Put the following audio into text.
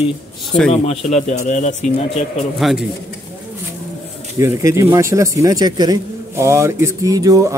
सोना माशाल्लाह तैयार है, सीना चेक करो। हाँ जी, ये देखिए जी माशाल्लाह सीना चेक करें। और इसकी जो।